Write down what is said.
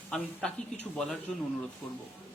আমি তাকে কিছু বলার জন্য অনুরোধ করব।